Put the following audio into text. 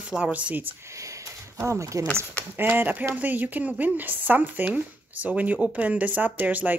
Flower seeds. Oh my goodness. And apparently you can win something. So when you open this up, there's like